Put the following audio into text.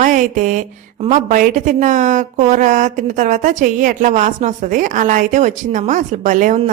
అయితే అమ్మ బయట తిన్న కూర తిన్న తర్వాత చెయ్యి ఎట్లా వాసన వస్తుంది అలా అయితే వచ్చిందమ్మా, అసలు భలే ఉంది.